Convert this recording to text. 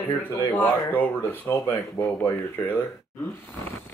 Here today, walked over to Snowbank Bowl by your trailer. Hmm?